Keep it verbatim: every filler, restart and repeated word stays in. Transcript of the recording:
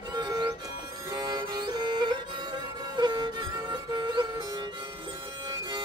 (no speech)